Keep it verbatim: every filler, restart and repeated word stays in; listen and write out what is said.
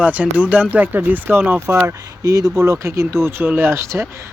আছেন। দুর্দান্ত একটা ডিসকাউন্ট অফার ঈদ উপলক্ষে কিন্তু চলে আসছে।